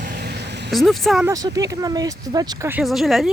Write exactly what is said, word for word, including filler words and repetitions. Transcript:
Znów cała nasza piękna miejscóweczka się zazieleniła.